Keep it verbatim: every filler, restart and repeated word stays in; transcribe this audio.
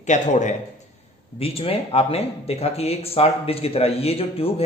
Cathode है। बीच में आपने देखा कि एक साल्ट ब्रिज की तरह ये जो ट्यूब है।